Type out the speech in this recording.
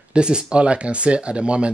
This is all I can say at the moment.